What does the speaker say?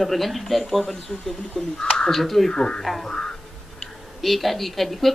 Rega ndidarikawo pandisuke kundikomedza. Zvatoikoko. Ah. Kadi kadi.